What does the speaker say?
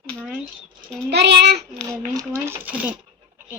9, 10, ತೋರಿ ಅಣ್ಣ. 11, 12, 13.